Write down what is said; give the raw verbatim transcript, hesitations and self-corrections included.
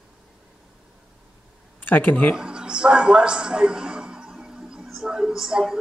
I can hear. This one verse thirty. So you said.